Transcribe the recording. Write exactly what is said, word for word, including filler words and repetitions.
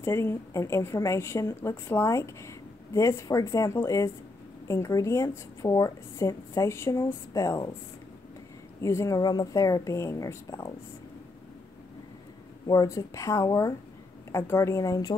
And information looks like. This, for example, is ingredients for sensational spells, using aromatherapy in your spells. Words of power, a guardian angel.